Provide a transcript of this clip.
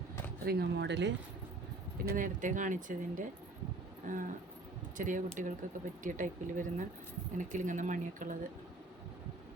Ring model. പിന്നെ നേരത്തെ കാണിച്ചതിന്റെ ചെറിയ കുട്ടികൾക്കൊക്കെ പറ്റിയ ടൈപ്പിൽ വരുന്ന ഇങ്ങനെ കിലുങ്ങുന്ന മണിയൊക്കെ ഉള്ളത്.